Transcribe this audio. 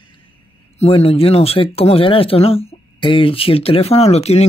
Bueno, yo no sé cómo será esto, ¿no? Si el teléfono lo tienen.